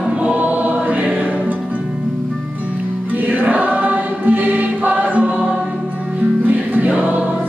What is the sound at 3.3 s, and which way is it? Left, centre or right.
Choir, right.